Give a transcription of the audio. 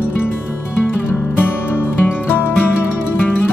(no speech)